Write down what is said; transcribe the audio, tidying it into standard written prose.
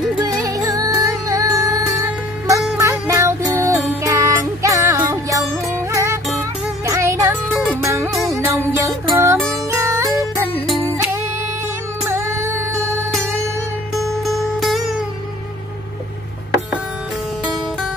Quê hương, mất mát đau thương càng cao giọng hát, cay đắng mặn nồng vẫn thơm ngát tình em.